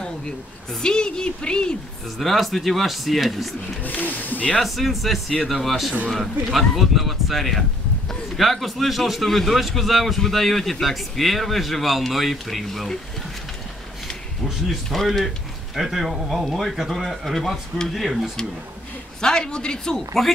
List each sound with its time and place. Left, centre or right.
0.8 s speech: centre
2.1 s a man's voice: centre
3.8 s speech: left
4.6 s a man's voice: centre
14.7 s a man's voice: centre
19.2 s speech: centre